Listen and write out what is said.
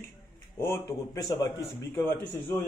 Oyo tokopesa bakisi, bika bakisi ezoya.